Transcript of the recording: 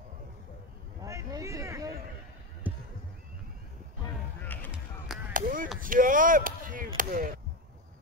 Good job, keeper.